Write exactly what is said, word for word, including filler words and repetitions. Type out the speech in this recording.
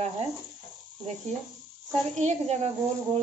है। देखिए सब एक जगह गोल गोल।